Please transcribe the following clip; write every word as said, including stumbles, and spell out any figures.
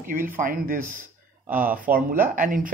You will find this uh, formula, and in fact.